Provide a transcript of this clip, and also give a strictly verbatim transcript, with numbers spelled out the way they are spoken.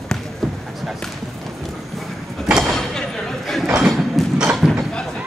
Thanks, guys.